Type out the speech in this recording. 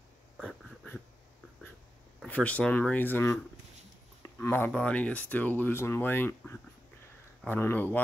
For some reason, my body is still losing weight. I don't know why.